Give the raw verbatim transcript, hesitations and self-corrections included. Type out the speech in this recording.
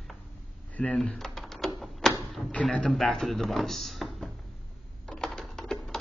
And then connect them back to the device.